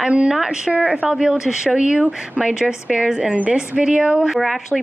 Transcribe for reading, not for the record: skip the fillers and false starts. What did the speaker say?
I'm not sure if I'll be able to show you my drift spares in this video. We're actually